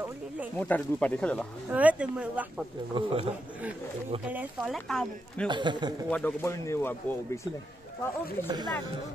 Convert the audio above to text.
မိၢ်တၢ်တဒူၣ်ပာ်တ့ၢ်ခဲလၢာ်လီၤ. တမုာ်ဘၣ်, ကလဲၤသီလၢကါပူၤ, မ့ၢ်ဝဲဒီးကဘီန့ၣ် ဝဲအိၣ်ဘ့ၣ်ဆံလဲၣ်, ဝဲအိၣ်ဘ့ၣ်ဆံဘၣ်,